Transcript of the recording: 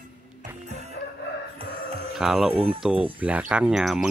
Kalau untuk belakangnya